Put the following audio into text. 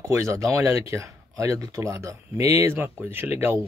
Coisa, ó, dá uma olhada aqui, ó. Olha do outro lado, ó. Mesma coisa. Deixa eu ligar o